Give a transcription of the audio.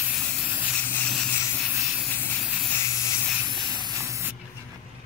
(no speech)